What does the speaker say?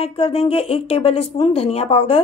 Add कर देंगे 1 table spoon धनिया पाउडर।